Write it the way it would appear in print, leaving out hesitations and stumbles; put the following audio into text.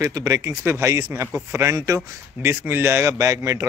तो ब्रेकिंग्स पे भाई इसमें आपको फ्रंट डिस्क मिल जाएगा, बैक में।